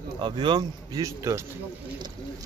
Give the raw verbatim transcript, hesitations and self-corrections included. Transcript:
Объем бир төрт.